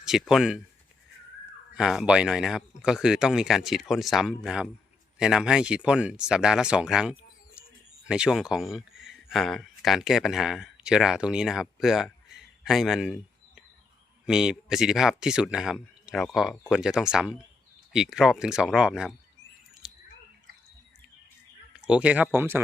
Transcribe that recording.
ฉีดพ่น บ่อยหน่อยนะครับ ก็คือต้องมีการฉีดพ่นซ้ำนะครับ แนะนำให้ฉีดพ่นสัปดาห์ละ 2 ครั้ง ในช่วงของ การแก้ปัญหาเชื้อราตรงนี้นะครับ เพื่อ ให้มัน มีประสิทธิภาพที่สุดนะครับ เราก็ควรจะต้องซ้ำ อีกรอบถึง 2 รอบนะครับ โอเคครับผมสำ